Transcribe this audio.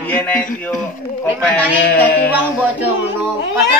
Biyen ae yo Matane dadi wong mbok aja ngono. Padahal.